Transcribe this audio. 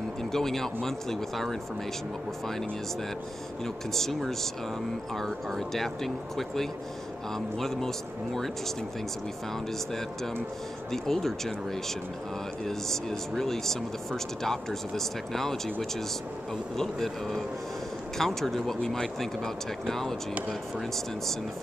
In going out monthly with our information, what we're finding is that consumers are adapting quickly. One of the more interesting things that we found is that the older generation is really some of the first adopters of this technology, which is a little bit of counter to what we might think about technology. But for instance, in the